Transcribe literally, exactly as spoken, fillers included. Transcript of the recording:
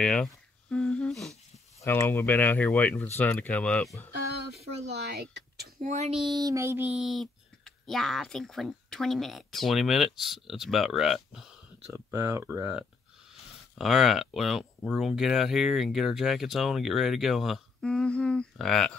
Yeah? Mm-hmm. How long we been out here waiting for the sun to come up? Uh, for like twenty, maybe, yeah, I think twenty minutes. twenty minutes? That's about right. That's about right. All right, well, we're gonna get out here and get our jackets on and get ready to go, huh? Mm-hmm. All right.